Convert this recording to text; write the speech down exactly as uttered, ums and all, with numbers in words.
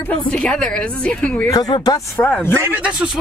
Pills together? This is even weirder. Because we're best friends. David, this was